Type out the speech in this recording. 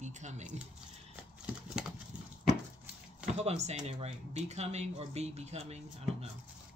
Becoming. I hope I'm saying that right. Becoming or be becoming. I don't know.